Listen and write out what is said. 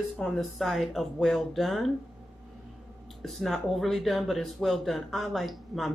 On the side of well done. It's not overly done, but it's well done. I like my